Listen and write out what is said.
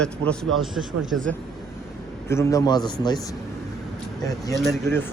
Evet, burası bir alışveriş merkezi. Dürümde mağazasındayız. Evet, yerleri görüyorsunuz.